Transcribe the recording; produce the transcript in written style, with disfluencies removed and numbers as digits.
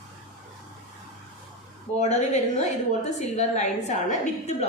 ബോർഡറിൽ വരുന്നത് ഇതുപോലത്തെ സിൽവർ ലൈൻസ് ആണ്. വിത്ത്.